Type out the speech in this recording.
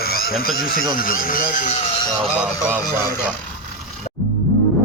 ఎంత జ్యూసీగా ఉంది చూడండి. బా బా బా బా బా.